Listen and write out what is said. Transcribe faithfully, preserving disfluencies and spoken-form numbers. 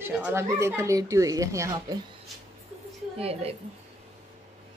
और अभी देखो लेटी हुई है यहाँ पे, ये देखो।